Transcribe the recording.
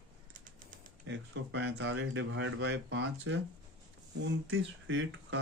145 divide by 5, 29 feet का।